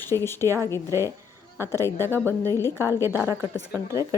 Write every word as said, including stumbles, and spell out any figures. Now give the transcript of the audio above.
ಗಿಷ್ಟಿ ಆಗಿದ್ದರೆ ಆ ಥರ ಇದ್ದಾಗ ಬಂದು ಇಲ್ಲಿ ಕಾಲಿಗೆ ದಾರ ಕಟ್ಟಿಸ್ಕೊಂಡ್ರೆ.